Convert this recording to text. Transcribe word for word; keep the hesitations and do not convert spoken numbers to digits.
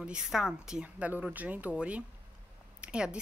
Distanti dai loro genitori e a distanza.